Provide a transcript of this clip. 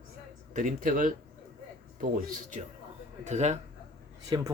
드림텍을 보고 있었죠. 어떠세요? 신품.